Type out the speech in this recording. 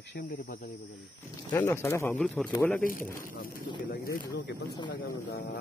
شیم ډېرې بدلې بدلې. نه نه، سړی خو امرود ورکې ولګوي که نه. امرود کې لګېدی چې زه کې بل څه لګم دا.